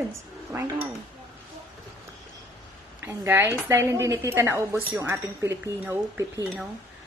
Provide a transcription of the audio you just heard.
Kumain ka na. And guys, dahil hindi ni Tita naubos yung ating Filipino, pipino.